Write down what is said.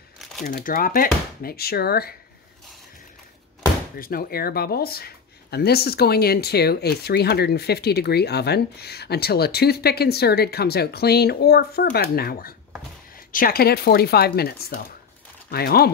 You're going to drop it, make sure there's no air bubbles. And this is going into a 350-degree oven until a toothpick inserted comes out clean, or for about an hour. Check it at 45 minutes though. I almost